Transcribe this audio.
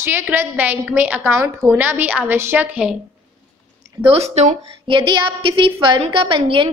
राष्ट्रीयकृत बैंक में अकाउंट होना भी आवश्यक है। दोस्तों, यदि आप किसी फर्म का पंजीयन